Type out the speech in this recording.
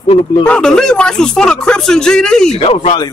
Full of blood. Bro, the Levi's was full of Crips and GD. That was probably.